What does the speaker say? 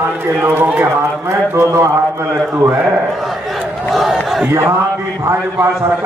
के लोगों के हाथ में दो दो हाथ में लड्डू है। यहाँ भी भाजपा सरकार।